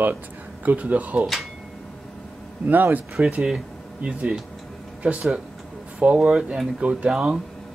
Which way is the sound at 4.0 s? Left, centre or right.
Centre.